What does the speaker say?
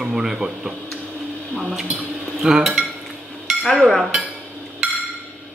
Salmone cotto. Mamma mia. Allora.